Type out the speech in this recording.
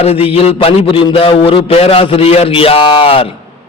பாரதியில் பணிபுரிந்த ஒரு பேராசிரியர் யார்?